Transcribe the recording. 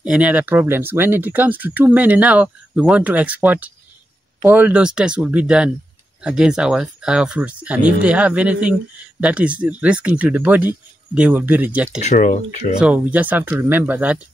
any other problems. When it comes to too many now, we want to export, all those tests will be done against our fruits. And if they have anything that is risking to the body, they will be rejected. True, true. So we just have to remember that.